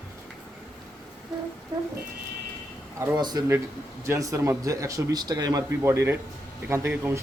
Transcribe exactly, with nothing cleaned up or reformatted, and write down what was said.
আরও আছে লেডি জেন্টসের মধ্যে একশো বিশ টাকা MRP body rate, এখান থেকে কমিশন।